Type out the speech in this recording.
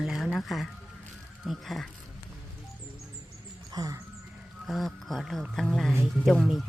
แล้วนะคะ นี่ค่ะ ค่ะ ก็ขอเราทั้งหลายจงมี